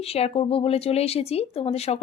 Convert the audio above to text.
Share করব বলে চলে এসেছি। তোমাদের সকল।